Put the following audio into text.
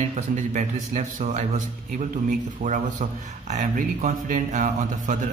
Percentage batteries left, so I was able to make the 4 hours. So I am really confident on the further.